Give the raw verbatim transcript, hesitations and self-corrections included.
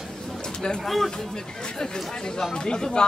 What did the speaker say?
Dann sind mit zusammen.